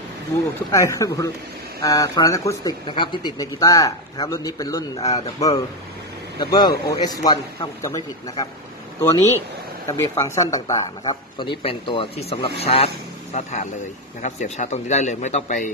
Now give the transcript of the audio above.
บลูทูธไอ้บลู Trans-Acoustic นะครับที่ติดในกีตาร์นะครับรุ่นนี้เป็นรุ่น Double OS1 ถ้าผมจำไม่ผิดนะครับ ตัวนี้จะมีฟังก์ชันต่างๆนะครับ ตัวนี้เป็นตัวที่สำหรับชาร์จถ่านเลยนะครับ เสียบชาร์จตรงนี้ได้เลยไม่ต้องไป